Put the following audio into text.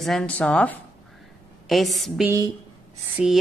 Presence of SbCl.